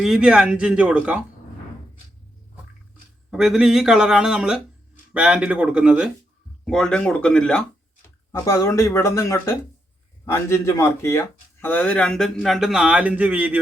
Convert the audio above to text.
വീതി 5 ഇഞ്ച് കൊടുക്കാം. അപ്പോൾ ഇതിൽ ഈ കളറാണ് നമ്മൾ ബാൻഡിൽ കൊടുക്കുന്നത്, ഗോൾഡൻ കൊടുക്കുന്നില്ല. അപ്പോൾ അതുകൊണ്ട് ഇവിടെ നിന്ന് ഇങ്ങോട്ട് 5 ഇഞ്ച് മാർക്ക് ചെയ്യുക. അതായത് 2 2 4 ഇഞ്ച് വീതി.